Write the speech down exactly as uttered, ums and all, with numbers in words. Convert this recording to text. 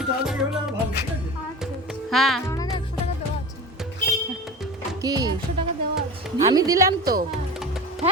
হ্যাঁ। একশো টাকা দেওয়া আছে। কি? একশো টাকা দেওয়া আছে। আমি দিলাম তো। হ্যাঁ।